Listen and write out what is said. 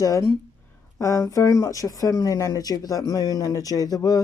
Very much a feminine energy with that moon energy. There were